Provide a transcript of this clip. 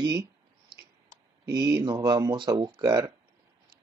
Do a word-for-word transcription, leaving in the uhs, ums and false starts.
Allí y nos vamos a buscar.